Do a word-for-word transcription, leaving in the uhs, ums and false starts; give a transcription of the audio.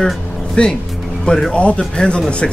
Thing, but it all depends on the success.